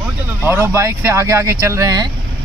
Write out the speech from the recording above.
और वो बाइक से आगे आगे चल रहे हैं।